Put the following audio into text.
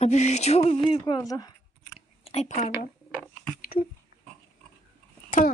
Abi çok büyük oldu. Ay pardon. Tamam.